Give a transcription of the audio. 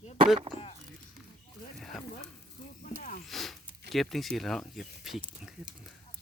ปึ๊ก ครับ เก็บจั่งซี้แหล้วเนาะ เก็บพริก